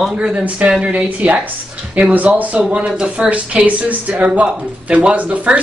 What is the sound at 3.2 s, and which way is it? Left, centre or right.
Speech, centre.